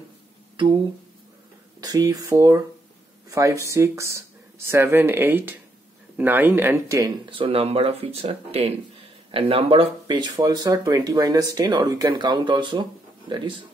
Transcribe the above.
2, 3, 4, 5, 6, 7, 8, 9 and 10. So number of hits are 10, and number of page faults are 20 minus 10, or we can count also, that is.